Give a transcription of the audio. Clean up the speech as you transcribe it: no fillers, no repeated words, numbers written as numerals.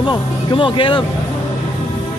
Come on, come on, Caleb.